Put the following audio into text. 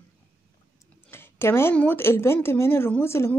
كمان موت البنت من الرموز اللي.